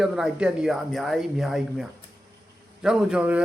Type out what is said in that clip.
ပြဿနာတက်နေတာအများကြီးအများကြီးခင်ဗျာ။ကြောင့်လို့ကျွန်တော်